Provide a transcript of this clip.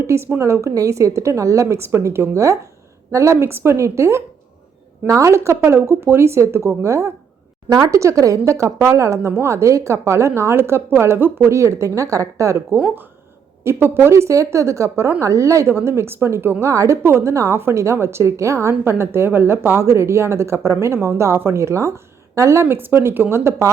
Teaspoon அளவுக்கு நெய் சேர்த்துட்டு நல்லா மிக்ஸ் பண்ணிக்கோங்க. நல்லா மிக்ஸ் பண்ணிவிட்டு 4 கப் அளவுக்கு பொரி சேர்த்துக்கோங்க. நாட்டு சக்கரை எந்த கப்பால் அளந்தமோ அதே கப்பால் 4 கப்பு அளவு பொரி எடுத்திங்கன்னா கரெக்டாக இருக்கும். இப்போ பொரி சேர்த்ததுக்கப்புறம் நல்லா இதை வந்து மிக்ஸ் பண்ணிக்கோங்க. அடுப்பு வந்து நான் ஆஃப் பண்ணி தான் வச்சுருக்கேன், ஆன் பண்ண தேவையில்ல. பாகு ரெடியானதுக்கப்புறமே நம்ம வந்து ஆஃப் பண்ணிடலாம். நல்லா மிக்ஸ் பண்ணிக்கோங்க. இந்த